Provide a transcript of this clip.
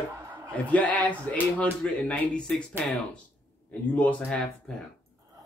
If your ass is 896 pounds and you lost a half a pound.